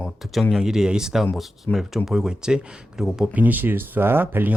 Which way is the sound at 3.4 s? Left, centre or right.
Right.